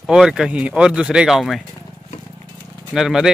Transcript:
और कहीं और दूसरे गांव में। नर्मदे।